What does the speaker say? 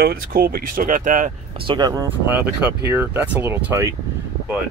So it's cool, but you still got that. I still got room for my other cup here. That's a little tight, but